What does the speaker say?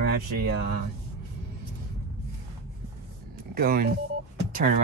We're actually going turn around.